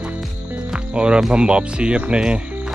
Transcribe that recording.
और अब हम वापसी अपने।